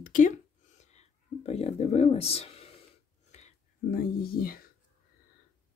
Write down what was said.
Бо я дивилась на її.